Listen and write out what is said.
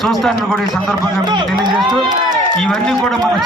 చూస్తానని కూడా ఈ సందర్భంగా మీకు తెలియజేస్తూ, ఇవన్నీ కూడా మన.